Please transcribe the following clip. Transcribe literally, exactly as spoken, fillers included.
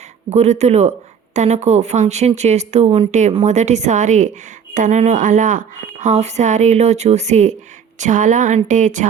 గురుతులు తనకు ఫంక్షన్ చేస్తూ ఉంటే మొదటిసారి తనను అలా హాఫ్ శారీలో చూసి చాలా అంటే చాలా.